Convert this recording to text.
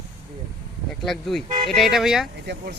1 লাখ 2। এটা ভাইয়া? এটা পড়ছে।